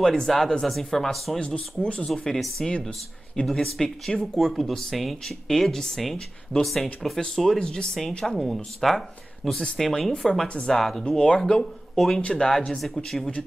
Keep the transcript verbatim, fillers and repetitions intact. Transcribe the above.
Atualizadas as informações dos cursos oferecidos e do respectivo corpo docente e discente, docente professores, discente alunos, tá? No sistema informatizado do órgão ou entidade executivo de